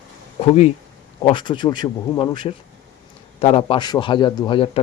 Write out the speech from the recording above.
খুবই কষ্ট চলছে বহু মানুষের। তারা 500, 1000, 2000 টাকা।